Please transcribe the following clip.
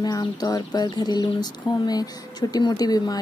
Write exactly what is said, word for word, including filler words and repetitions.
आमतौर पर घरेलू नुस्खों में छोटी मोटी बीमारी।